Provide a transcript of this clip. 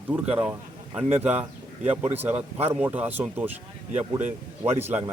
दूर करावा, अन्यथा या परिसरात फार मोठा असंतोष यापुढे वाढीस लागणार.